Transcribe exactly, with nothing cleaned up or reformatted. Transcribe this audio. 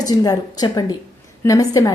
అర్జున్ గారు, చెప్పండి. నమస్తే మేడం.